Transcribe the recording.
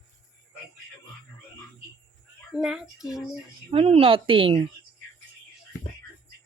Nothing. Anong nothing?